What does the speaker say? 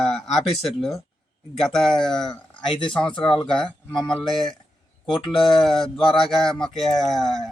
ఆఫీసర్లు గత 5 సంవత్సరాలుగా మమ్మల్ని కోర్టుల ద్వారాగా మాకు.